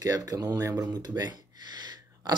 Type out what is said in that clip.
Que é, porque eu não lembro muito bem. A